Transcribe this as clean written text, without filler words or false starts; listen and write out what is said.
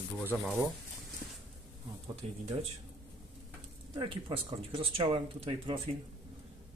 Było za mało. O, po tej widać. Taki płaskownik. Rozciąłem tutaj profil.